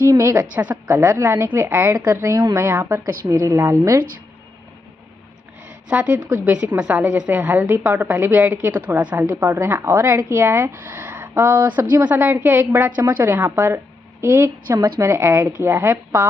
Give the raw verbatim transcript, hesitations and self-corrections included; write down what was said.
में एक अच्छा सा कलर लाने के लिए ऐड कर रही हूँ मैं यहाँ पर कश्मीरी लाल मिर्च, साथ ही कुछ बेसिक मसाले जैसे हल्दी पाउडर पहले भी ऐड किए तो थोड़ा सा हल्दी पाउडर यहाँ और ऐड किया है। सब्जी मसाला ऐड किया एक बड़ा चम्मच, और यहाँ पर एक चम्मच मैंने ऐड किया है पाव।